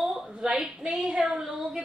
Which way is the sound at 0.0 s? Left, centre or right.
Centre.